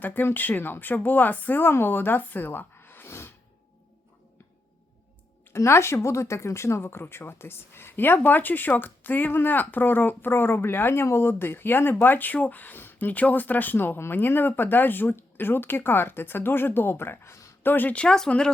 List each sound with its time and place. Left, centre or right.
0.0 s speech: left
3.1 s a sound: left
5.5 s speech: left
17.9 s speech: centre